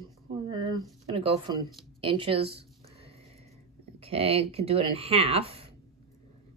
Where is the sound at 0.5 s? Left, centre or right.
Centre.